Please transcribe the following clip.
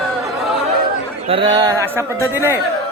तर अशा पद्धतीने.